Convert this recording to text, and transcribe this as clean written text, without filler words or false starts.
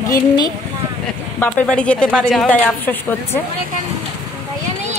গিন্নি বাপের বাড়ি যেতে পারেনি, তাই আফসোস করছে।